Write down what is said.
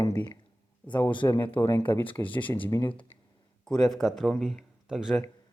Założyłem tą rękawiczkę z 10 minut. Kurewka trąbi. Także.